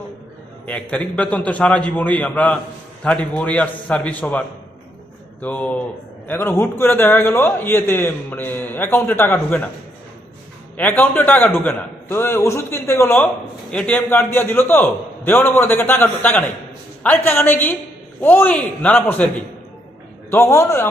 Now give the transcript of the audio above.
1 তারিখ বেতন তো সারা জীবনই আমরা 34 ইয়ার্স সার্ভিস সবার। তো এখন হুট করে দেখা গেল ইয়েতে, মানে অ্যাকাউন্টে টাকা ঢুকে না, অ্যাকাউন্টে টাকা ঢুকে না। তো ওষুধ কিনতে গেল, এটিএম কার্ড দিয়ে দিল, তো দেওয়ানোর পরে দেখে টাকা নেই। আরে টাকা নেই কি, ওই নাড়া পড়ছে আর কি। তখন।